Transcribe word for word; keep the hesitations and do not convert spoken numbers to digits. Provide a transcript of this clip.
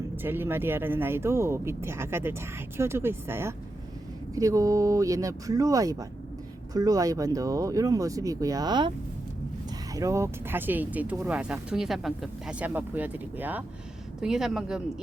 젤리마리아라는 아이도 밑에 아가들 잘 키워주고 있어요. 그리고 얘는 블루 와이번, 블루 와이번도 이런 모습이고요. 자, 이렇게 다시 이제 이쪽으로 와서 동해산 방금 다시 한번 보여드리고요. 동해산 방금.